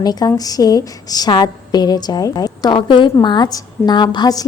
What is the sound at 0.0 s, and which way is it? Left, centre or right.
A woman's voice, left.